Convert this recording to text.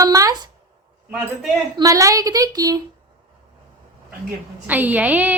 Mama's. माझं ते. मला एक दे की. घे. आई.